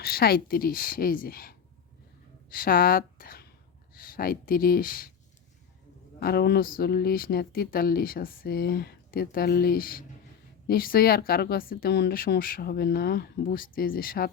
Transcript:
37, এই যে 7 37 আর 39 না 43 আছে, 43। নিশ্চয়ই আর কারো কাছে তেমনটা সমস্যা হবে না বুঝতে যে 7।